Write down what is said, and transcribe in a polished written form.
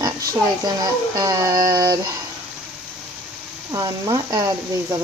Actually gonna add, I might add these other